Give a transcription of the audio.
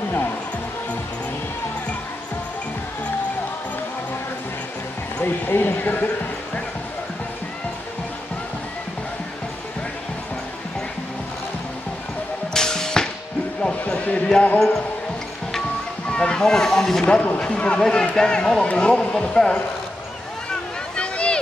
Finale. Race 21. De klas 6, 7 jaar ook. Met Norris, Andy van Dattel, Steve van Wijk en Kevin van Holland en Robin van der Pijl.